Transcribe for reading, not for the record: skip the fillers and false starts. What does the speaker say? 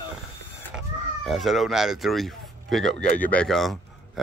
That's that old 93 pickup we gotta get back on.